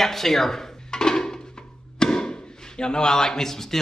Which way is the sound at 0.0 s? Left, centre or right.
Centre.